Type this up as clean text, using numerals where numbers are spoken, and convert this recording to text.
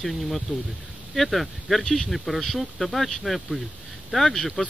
Нематоды. Это горчичный порошок, табачная пыль. Также по